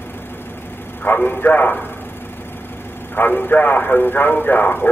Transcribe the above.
감자 한 상자.